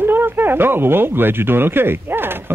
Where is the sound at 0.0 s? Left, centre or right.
Right.